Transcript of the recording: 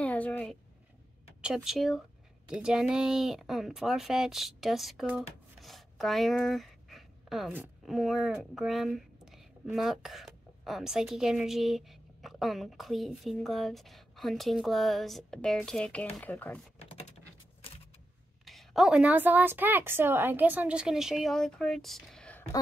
I was right. Chupchu, Dedenne, Farfetch, Duskull, Grimer, more Grem, Muck, Psychic Energy, Cleaning Gloves, Hunting Gloves, Beartic, and Code Card. Oh, and that was the last pack, so I guess I'm just going to show you all the cards.